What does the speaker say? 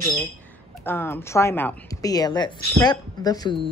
Try them out. But yeah, let's prep the food.